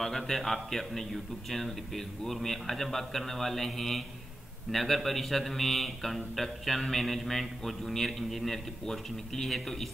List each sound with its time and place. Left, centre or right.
0.0 s a man's voice: centre